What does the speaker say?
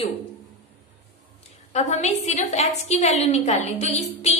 अब हमें सिर्फ h की वैल्यू निकालनी, तो इस t